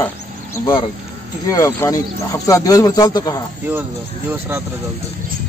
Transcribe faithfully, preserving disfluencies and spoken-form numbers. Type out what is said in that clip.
बरं, किती वेळ पाणी हापसा दिवसभर चालतो का हा? दिवसभर, दिवस रात्र चालतो.